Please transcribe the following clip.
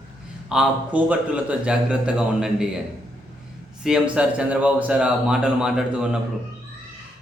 ఆ కూబట్టులతో జాగ్రత్తగా ఉండండి అని CM sir Chandrababu sir ఆ మాటలు మాట్లాడుతూ ఉన్నప్పుడు.